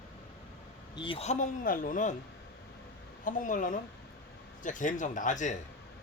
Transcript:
이 화목난로는 진짜 갬성 낮에.